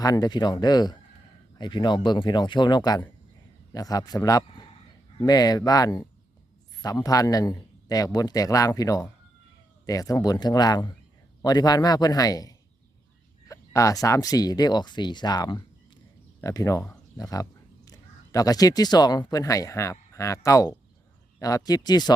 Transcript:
พันธ์เด้อพี่น้องเด้อ ให้พี่น้องเบิ่งพี่น้องชมน้องกัน นะครับสำหรับ แม่บ้าน สัมพันธ์นั่นแตกบนแตกล่างพี่น้อง แตกทั้งบนทั้งล่าง วันที่ผ่านมาเพิ่นให้34เลขออก43นะพี่น้องนะครับ แล้วก็คลิปที่2เพิ่นให้559นะครับคลิปที่